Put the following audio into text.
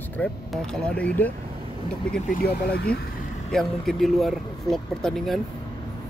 Subscribe. Kalau ada ide untuk bikin video apa lagi yang mungkin di luar vlog pertandingan.